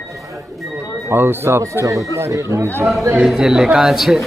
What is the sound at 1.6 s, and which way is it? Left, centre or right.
Speech, right.